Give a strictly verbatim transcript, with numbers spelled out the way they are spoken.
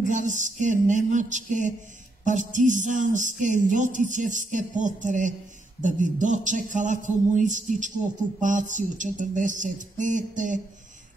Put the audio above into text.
Bugarske, nemačke, partizanske, ljotićevske potere da bi dočekala komunističku okupaciju četrdeset pete.